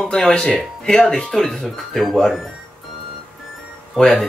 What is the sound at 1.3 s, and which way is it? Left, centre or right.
Speech, centre.